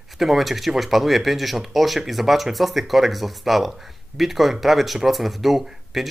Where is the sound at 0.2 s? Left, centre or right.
Centre.